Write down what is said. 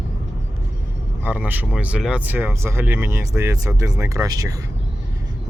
Гарна шумоізоляція. Взагалі, мені здається, один з найкращих.